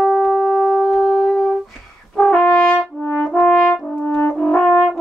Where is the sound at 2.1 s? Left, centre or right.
Centre.